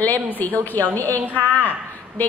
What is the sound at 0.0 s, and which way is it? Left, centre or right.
Speech, left.